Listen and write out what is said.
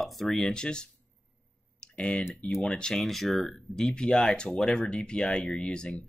3 inches. And you want to change your DPI to whatever DPI you're using.